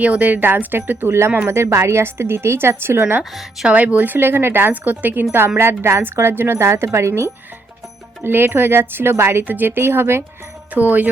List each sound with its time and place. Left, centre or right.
0.0 s speech: right
1.5 s speech: right
3.7 s speech: right
4.7 s speech: right
5.5 s speech: right
8.2 s speech: right
9.5 s speech: right
10.8 s speech: right